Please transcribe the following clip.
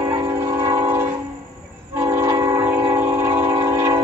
(no speech)